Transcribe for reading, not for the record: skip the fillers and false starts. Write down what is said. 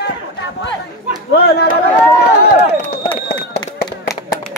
ल ल ल।